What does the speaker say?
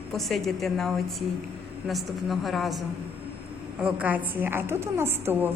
Посидіти на оцій наступного разу локації. А тут у нас стол.